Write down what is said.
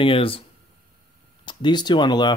Thing is, these two on the left.